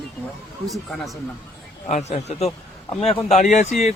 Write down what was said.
ইউসুফ খান আসল নাম। আচ্ছা আচ্ছা, তো আমি এখন দাঁড়িয়ে আছি।